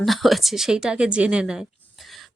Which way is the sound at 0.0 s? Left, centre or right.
Centre.